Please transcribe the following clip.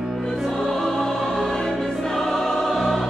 The time is now.